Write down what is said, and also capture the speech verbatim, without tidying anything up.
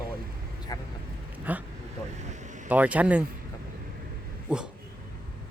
ต่ออีกชั้นครับ ฮะ มีต่ออีกชั้น ต่ออีกชั้นหนึ่ง ครับผม อู้